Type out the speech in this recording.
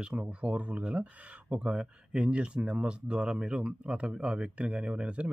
చేసుకుని ఒక పవర్ఫుల్ గల ఒక ఏంజల్స్ నెంబర్స్ ద్వారా మీరు ఆ వ్యక్తిని కానీ ఎవరైనా సరే.